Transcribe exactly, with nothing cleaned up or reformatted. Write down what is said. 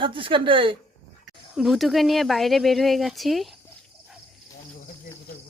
খাচ্ছিস কেন রে? ভুতুকে নিয়ে বাইরে বের হয়ে গেছি।